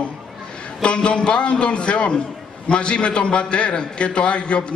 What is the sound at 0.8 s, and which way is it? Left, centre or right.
A man's voice, left.